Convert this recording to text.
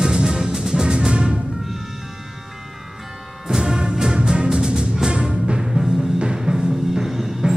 (no speech)